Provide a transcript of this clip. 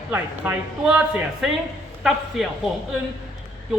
ไหลไข่ตัวเสียซิงตับเสียหงอึน